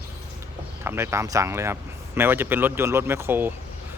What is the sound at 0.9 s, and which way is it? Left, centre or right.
Speech, centre.